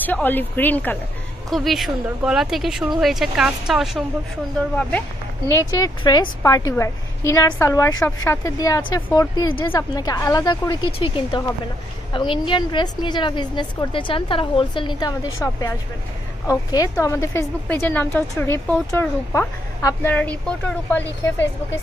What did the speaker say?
Olive green colour, খুবই সুন্দর। গলা থেকে শুরু হয়েছে কাজটা অসম্ভব সুন্দরভাবে। নেটের dress, party wear, inner salwar সব সাথে দেওয়া আছে। 4 পিস ড্রেস, আপনাকে আলাদা করে কিছুই কিনতে হবে না। এবং ইন্ডিয়ান ড্রেস নিয়ে যারা বিজনেস করতে চান তারা হোলসেল নিতে আমাদের শপে আসবেন। ওকে, তো আমাদের ফেসবুক পেজের নামটা হচ্ছে রিপোর্টার রূপা। আপনারা রিপোর্টার রূপা লিখে ফেসবুকে।